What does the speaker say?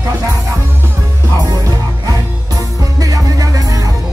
Me have the girl them in a.